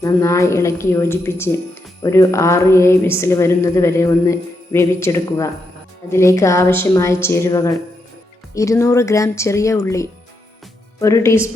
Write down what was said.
നന്നായി ഇളക്കി യോജിപ്പിച്ച് ഒരു 6-7 വിസിൽ വരുന്നത് വരെ ഒന്ന് വേവിച്ചെടുക്കുക. അതിലേക്ക് ആവശ്യമായ ചേരുവകൾ: 200 ഗ്രാം ചെറിയ ഉള്ളി, 1 ടീസ്പൂൺ.